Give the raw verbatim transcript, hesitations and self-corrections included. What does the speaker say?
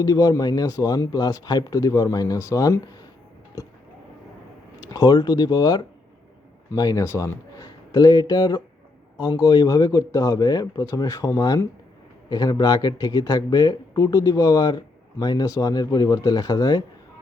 The power minus one plus five to the power minus one whole to the power minus one. তাহলে এটার অঙ্ক এইভাবে করতে হবে। প্রথমে সমান, এখানে ব্রাকেট ঠিকই থাকবে, two to the power minus ওয়ানের পরিবর্তে লেখা যায়।